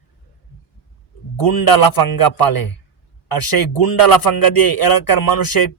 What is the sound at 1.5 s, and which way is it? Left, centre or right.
Speech, left.